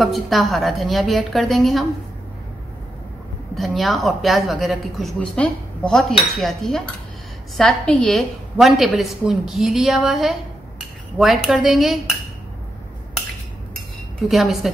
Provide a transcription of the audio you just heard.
अब जितना हरा धनिया भी ऐड कर देंगे हम। धनिया और प्याज वगैरह की खुशबू इसमें बहुत ही अच्छी आती है। साथ में ये 1 टेबल स्पून घी लिया हुआ है, वो ऐड कर देंगे, क्योंकि हम इसमें।